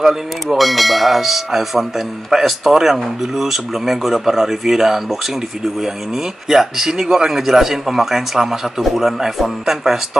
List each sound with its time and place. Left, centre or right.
0.0 s speech: centre